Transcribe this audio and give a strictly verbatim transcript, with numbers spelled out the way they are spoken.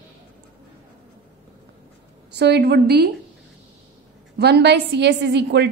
So it would be one by C S is equal.